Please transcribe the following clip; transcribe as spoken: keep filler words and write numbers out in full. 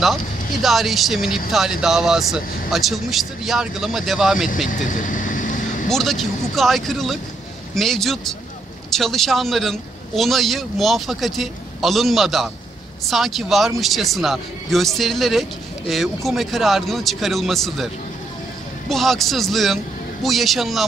İdari işlemin iptali davası açılmıştır. Yargılama devam etmektedir. Buradaki hukuka aykırılık mevcut çalışanların onayı, muvaffakati alınmadan sanki varmışçasına gösterilerek e, U K O M E kararının çıkarılmasıdır. Bu haksızlığın, bu yaşanılan